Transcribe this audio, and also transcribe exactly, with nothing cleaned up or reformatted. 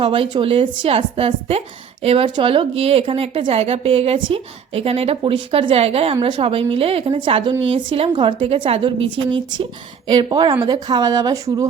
সবাই চলে এসেছি আস্তে আস্তে। এবার চলো গিয়ে এখানে একটা জায়গা পেয়ে গেছি, এখানে একটা পরিষ্কার জায়গায় আমরা সবাই মিলে এখানে চাদর নিয়ে এসেছিলাম ঘর থেকে, চাদর বিছিয়ে নিচ্ছি। এরপর আমাদের খাওয়া দাওয়া শুরু।